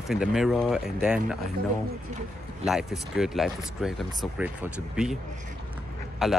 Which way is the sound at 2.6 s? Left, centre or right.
Centre.